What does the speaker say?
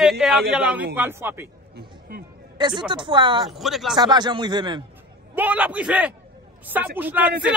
E Ariel Henry pral fwape. E si tout fwa sa pa janm rive menm? Bon, l ap rive. Sa bouch la di l.